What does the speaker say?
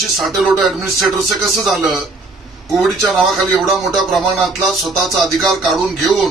साटेलोटे ॲडमिनिस्ट्रेटरचं कसं झालं? कोविडच्या नावाखाली एवढा मोठ्या प्रमाणातला स्वतःचा अधिकार काढून घेऊन.